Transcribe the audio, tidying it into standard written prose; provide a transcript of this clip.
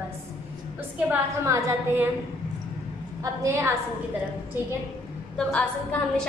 बस उसके बाद हम आ जाते हैं अपने आसन की तरफ, ठीक है। तो आसन का हमने।